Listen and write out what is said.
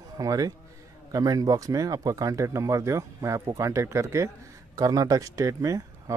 हमारे comment box में आपका कांटेक्ट नंबर दो, मैं आपको कांटेक्ट करके कर्नाटक स्टेट में।